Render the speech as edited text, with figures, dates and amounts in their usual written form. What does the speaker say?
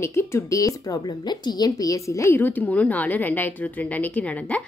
இன்னைக்கு டுடேஸ் ப்ராப்ளமில் டிஎன்பிஎஸ்சியில் 23/4/2022 அன்னைக்கு நடந்த